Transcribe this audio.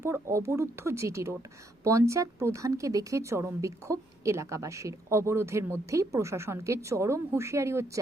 অবরুদ্ধ GT road. Panchayat প্রধানকে দেখে চরম বিক্ষোভ এলাকাবাসীর। অবরোধের মধ্যেই প্রশাসনকে চরম হুঁশিয়ারি ও।